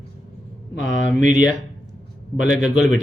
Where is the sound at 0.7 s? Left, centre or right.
Left.